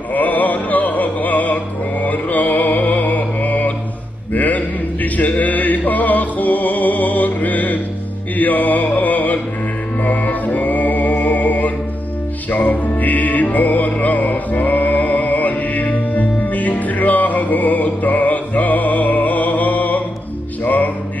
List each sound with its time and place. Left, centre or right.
0.1 s music: left